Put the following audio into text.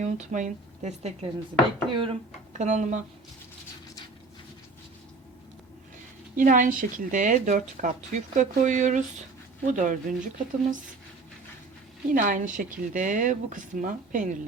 Unutmayın. Desteklerinizi bekliyorum kanalıma. Yine aynı şekilde 4 kat yufka koyuyoruz. Bu dördüncü katımız. Yine aynı şekilde bu kısma peynirli.